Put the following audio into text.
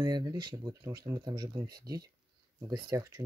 Наверное, лишнее будет, потому что мы там же будем сидеть в гостях.